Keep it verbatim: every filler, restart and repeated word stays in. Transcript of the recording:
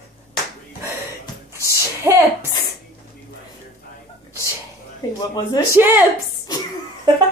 Chips. Hey, what was it? Chips.